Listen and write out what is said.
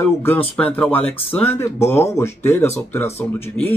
O Ganso para entrar o Alexsander. Bom, gostei dessa alteração do Diniz.